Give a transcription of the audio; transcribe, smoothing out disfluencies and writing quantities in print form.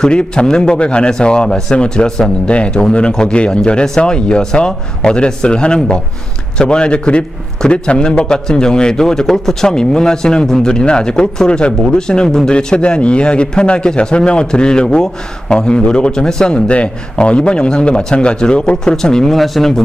그립 잡는 법에 관해서 말씀을 드렸었는데, 오늘은 거기에 연결해서 이어서 어드레스를 하는 법. 저번에 이제 그립 잡는 법 같은 경우에도 이제 골프 처음 입문하시는 분들이나 아직 골프를 잘 모르시는 분들이 최대한 이해하기 편하게 제가 설명을 드리려고 노력을 좀 했었는데, 이번 영상도 마찬가지로 골프를 처음 입문하시는